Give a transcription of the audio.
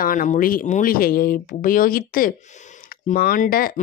மூலிகையை உபயோகித்து மாண்ட.